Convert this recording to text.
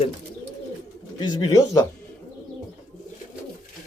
Biz biliyoruz da.